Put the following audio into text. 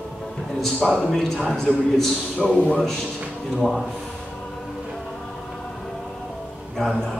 And in spite of the many times that we get so rushed in life, God knows.